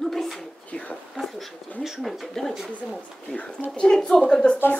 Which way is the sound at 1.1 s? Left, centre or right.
Centre.